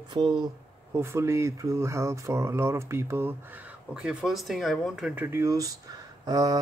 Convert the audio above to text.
Hopefully it will help for a lot of people. Okay, first thing I want to introduce.